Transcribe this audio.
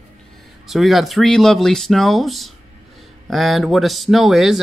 So we got three lovely snows. And what a snow is,